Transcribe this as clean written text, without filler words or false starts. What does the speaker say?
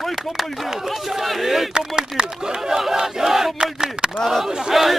وينكم الجيش؟ وينكم الجيش؟ وينكم الجيش؟